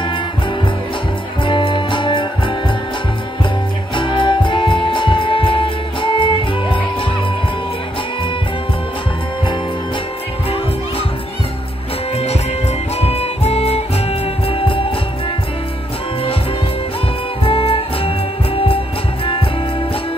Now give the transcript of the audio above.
(no speech)